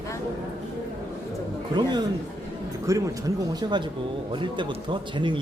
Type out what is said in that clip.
이쪽으로 그러면 이제 그림을 전공하셔가지고 어릴 때부터 재능이